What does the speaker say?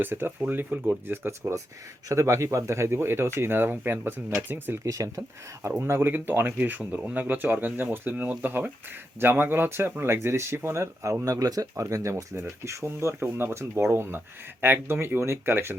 এটা fully full gorgeous কাজ করা আছে। সাথে বাকি পার্ট দেখাই দিব। এটা হচ্ছে ইনার এবং প্যান্ট পাচ্ছেন ম্যাচিং সিল্কি শ্যান্টন। আর ওড়নাগুলো কিন্তু অনেক বেশি সুন্দর। ওড়নাগুলো হচ্ছে অর্গানজা মসলিনের মধ্যে হবে। জামাগুলো হচ্ছে আপনার লাক্সারি শিফনের, আর ওড়নাগুলো হচ্ছে অর্গানজা মসলিনের। কি সুন্দর একটা ওড়না পাচ্ছেন, বড় ওড়না, একদমই ইউনিক কালেকশন।